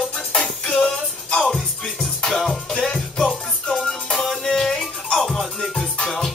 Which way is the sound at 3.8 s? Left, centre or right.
Centre.